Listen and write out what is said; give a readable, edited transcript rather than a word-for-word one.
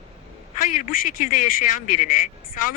Hayır, bu şekilde yaşayan birine sağlık